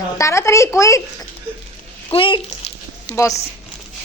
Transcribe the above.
তাড়াতাড়ি, quick quick বস।